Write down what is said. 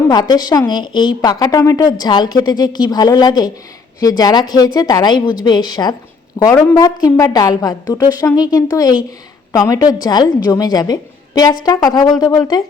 ভাতের সঙ্গে এই পাকা টমেটোর ঝাল খেতে যে কি ভালো লাগে, সে যারা খেয়েছে তারাই বুঝবে এর স্বাদ। গরম ভাত কিংবা ডাল ভাত দুটোর সঙ্গেই কিন্তু এই টমেটোর ঝাল জমে যাবে। পেঁয়াজটা কথা বলতে বলতে।